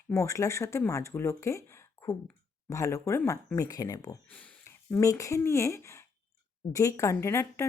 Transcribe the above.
মশলার সাথে মাছগুলোকে খুব ভালো করে মেখে নেব। মেখে নিয়ে যেই কন্টেনারটার